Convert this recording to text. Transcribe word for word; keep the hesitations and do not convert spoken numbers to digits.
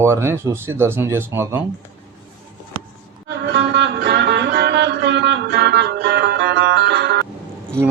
అమ్మవారిని చూసి దర్శనం చేసుకుని వద్దాం. ఈ.